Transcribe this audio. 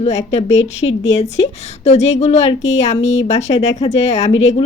একটা বেডশিট দিয়েছি। তো যেগুলো আর কি আমি বাসায় দেখা যায় আমি রেগুলার।